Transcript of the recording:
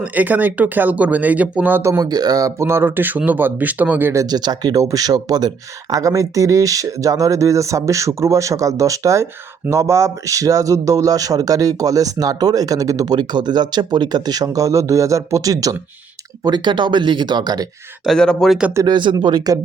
এখানে একটু খেয়াল করবেন, এই যে 15টি শূন্যপদ 20তম গ্রেডের যে চাকরিটা অফিস সহায়ক পদের, আগামী 30 জানুয়ারি 2026 শুক্রবার সকাল 10টায় নবাব সিরাজউদ্দৌলা সরকারি কলেজ নাটোর, এখানে কিন্তু পরীক্ষা হতে যাচ্ছে। পরীক্ষার্থীর সংখ্যা হলো 2025 জন। পরীক্ষাটা হবে লিখিত আকারে। তাই যারা পরীক্ষার্থী রয়েছেন পরীক্ষার